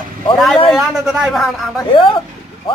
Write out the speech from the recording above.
I ভাই, আনে তো নাই ভাই, আমরা।